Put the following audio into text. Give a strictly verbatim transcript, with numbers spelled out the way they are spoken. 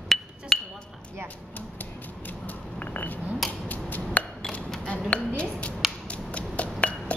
Just the water. Yeah. Mm-hmm. And doing this.